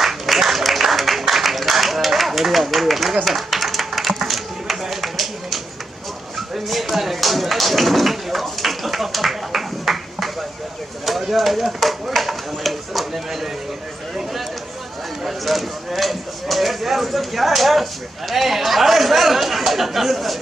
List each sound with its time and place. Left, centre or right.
0.0 s applause: centre
1.2 s a sound: centre
15.2 s speech: centre